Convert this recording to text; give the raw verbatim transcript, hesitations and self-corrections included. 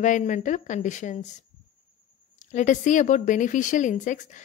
Environmental conditions. Let us see about beneficial insects.